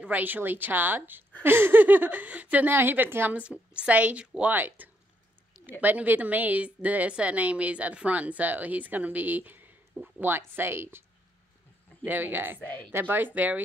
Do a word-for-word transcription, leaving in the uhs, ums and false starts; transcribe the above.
Racially charged. So now he becomes Sage White. Yeah. But in Vietnamese, the surname is at the front, so he's gonna be White Sage. There we go. Sage. They're both very